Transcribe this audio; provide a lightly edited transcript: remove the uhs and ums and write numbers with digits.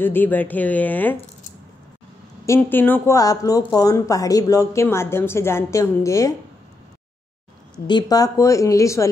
दी बैठे हुए हैं। इन तीनों को आप लोग पवन पहाड़ी ब्लॉग के माध्यम से जानते होंगे। दीपा को इंग्लिश वाली।